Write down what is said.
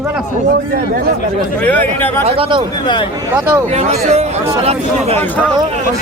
কত কত?